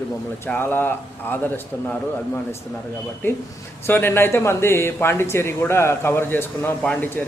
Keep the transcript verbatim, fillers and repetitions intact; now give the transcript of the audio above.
మమ్మల్ని చాలా ఆదరిస్తున్నారు, అభిమానిస్తున్నారు కాబట్టి. సో నిన్నైతే మంది పాండిచ్చేరి కూడా కవర్ చేసుకున్నాం. పాండిచ్చేరి.